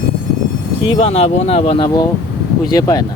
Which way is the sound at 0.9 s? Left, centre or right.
Left.